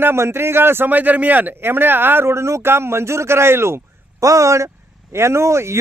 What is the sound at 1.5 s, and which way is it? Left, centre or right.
Speech, right.